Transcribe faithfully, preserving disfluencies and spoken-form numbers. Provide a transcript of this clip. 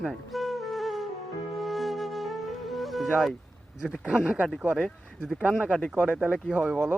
নাই। যাই, যদি কান্নাকাটি করে, যদি কান্নাকাটি করে তাহলে কি হবে বলো?